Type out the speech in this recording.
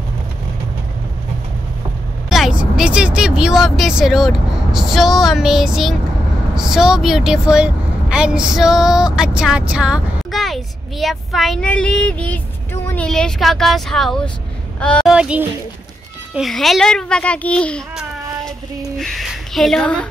Guys, this is the view of this road. So amazing, so beautiful and so acha acha. Guys, we have finally reached to Nilesh Kaka's house. Hello Rupa Kaki. Hello.